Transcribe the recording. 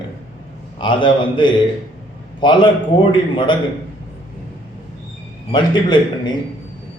அதை வந்து பல கோடி மடங்கு மல்டிப்ளை பண்ணி.